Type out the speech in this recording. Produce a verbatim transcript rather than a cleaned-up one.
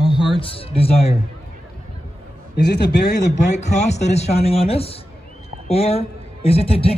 Our heart's desire? Is it to bury the bright cross that is shining on us? Or is it to dig